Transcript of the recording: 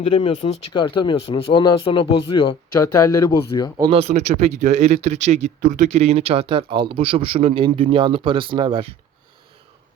İndiremiyorsunuz, çıkartamıyorsunuz. Ondan sonra bozuyor. Şalterleri bozuyor. Ondan sonra çöpe gidiyor. Elektrikçiye git. Durduk yere yeni şalter al. Boşu boşunun en dünyanın parasına ver.